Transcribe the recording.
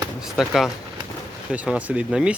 Ось така. Щось вона сидить на місці.